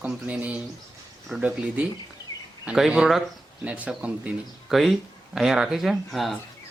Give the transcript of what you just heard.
કંપનીની પ્રોડક્ટ લીધી. કઈ પ્રોડક્ટ? નેટસર્ફ કંપનીની. કઈ અહીંયા રાખી છે? હા.